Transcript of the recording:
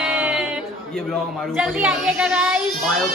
ये ब्लॉग हमारे जल्दी आइएगा गाइस।